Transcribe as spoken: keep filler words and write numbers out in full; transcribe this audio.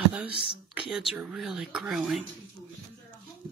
Those kids are really growing.